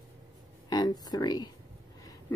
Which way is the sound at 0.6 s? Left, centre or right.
Centre.